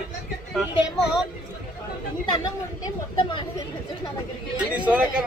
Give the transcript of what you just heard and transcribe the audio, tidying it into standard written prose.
ఇదేమో ఇంత అన్నం ఉంటే మొత్తం ఆడుతుంది నా దగ్గరికి. ఇది సోరకాయ.